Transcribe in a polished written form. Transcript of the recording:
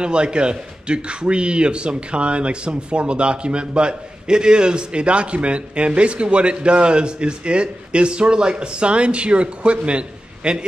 Of like a decree of some kind, like some formal document, but it is a document. And basically what it does is it is sort of like assigned to your equipment, and